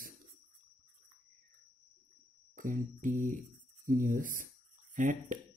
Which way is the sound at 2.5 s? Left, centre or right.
Right.